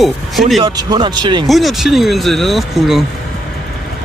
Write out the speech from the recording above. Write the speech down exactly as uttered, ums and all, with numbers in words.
hundert, hundert Schilling. hundert Schilling Münze, das ist auch cooler.